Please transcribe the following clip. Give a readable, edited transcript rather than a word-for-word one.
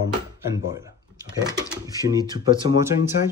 And boil. Okay, if you need to put some water inside,